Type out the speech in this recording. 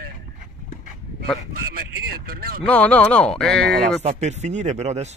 Ma è finito il torneo? No, no, no. No, allora, sta per finire, però adesso.